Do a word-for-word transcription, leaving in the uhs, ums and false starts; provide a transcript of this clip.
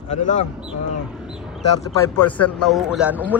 Ano lang, ah, thirty-five percent na uulan. Umulan.